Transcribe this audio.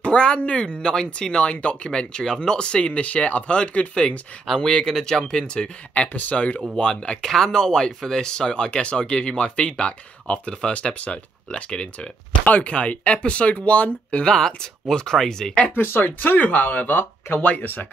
Brand new 99 documentary. I've not seen this yet. I've heard good things, and we are going to jump into episode 1. I cannot wait for this, so I guess I'll give you my feedback after the first episode. Let's get into it. Okay, episode 1, that was crazy. Episode 2, however, can wait a second.